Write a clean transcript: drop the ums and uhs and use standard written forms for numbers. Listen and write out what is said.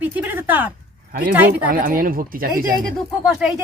পৃথিবীটা তো তার। আমি কি চাইবি তার কাছে? আমি যেন ভক্তি চাকরি এই যে দুঃখ কষ্ট, এই যে।